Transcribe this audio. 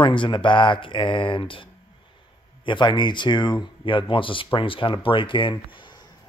Springs in the back, and if I need to, you know, once the springs kind of break in,